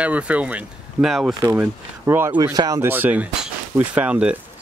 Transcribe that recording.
Now we're filming. Now we're filming. Right, we found this thing. We found it.